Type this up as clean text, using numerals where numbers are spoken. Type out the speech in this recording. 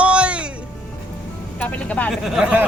ย กลับไปเล่นกับบ้านไป